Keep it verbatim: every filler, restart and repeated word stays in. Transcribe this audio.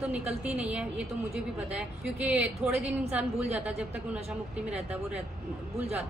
तो निकलती नहीं है, ये तो मुझे भी पता है, क्योंकि थोड़े दिन इंसान भूल जाता है, जब तक वो नशा मुक्ति में रहता है वो रह, भूल जाता।